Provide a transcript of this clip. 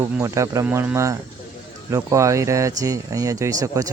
ખૂબ મોટા પ્રમાણમાં લોકો આવી રહ્યા છે. અહીંયા જોઈ શકો છો.